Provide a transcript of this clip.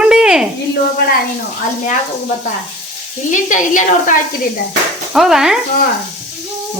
ಇಲ್ಲಿ ಹೋಗ್ಬೇಡ ನೀನು, ಅಲ್ಲಿ ಮ್ಯಾಗ ಹೋಗಿ ಬರ್ತಾ. ಇಲ್ಲಿಂದ ಇಲ್ಲೇ ನೋಡ್ತಾ ಹಾಕಿದಿದ್ದ. ಹೌದಾ? ಹ್ಞೂ.